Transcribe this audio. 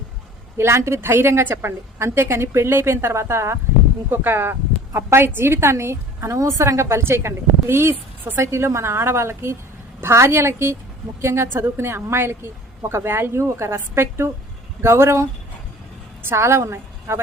ఇలాంటివి ధైర్యంగా చెప్పండి. అంతేకాని పెళ్ళి అయిపోయిన తర్వాత ఇంకొక అబ్బాయి జీవితాన్ని అనవసరంగా బలి చేయకండి ప్లీజ్. సొసైటీలో మన ఆడవాళ్ళకి, భార్యలకి, ముఖ్యంగా చదువుకునే అమ్మాయిలకి ఒక వాల్యూ, ఒక రెస్పెక్టు, గౌరవం చాలా ఉన్నాయి.